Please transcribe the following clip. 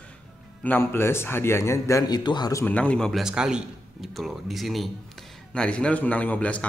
6 plus hadiahnya, dan itu harus menang 15 kali gitu loh di sini. Nah, di sini harus menang 15